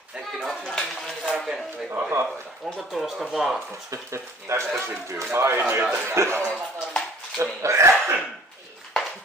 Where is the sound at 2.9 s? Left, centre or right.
Centre.